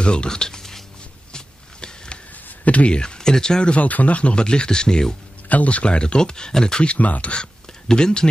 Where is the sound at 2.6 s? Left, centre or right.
Left.